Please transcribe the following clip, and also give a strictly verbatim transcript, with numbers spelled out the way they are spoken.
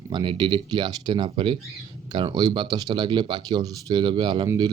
মানে ডিরেক্টলি আসতে না পারে, কারণ ওই বাতাসটা লাগলে পাখি অসুস্থ হয়ে যাবে। আলহামদুলিল্লাহ।